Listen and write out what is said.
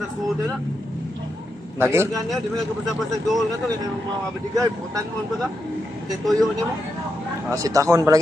Lagi? Gani, di mo ka basta-basta goal nga to kay mga bodyguard, putan-on pa ka. Kay tuyo nimo. Ah, si Tahon palagi.